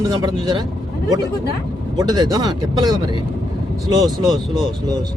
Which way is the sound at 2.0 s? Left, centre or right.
Centre.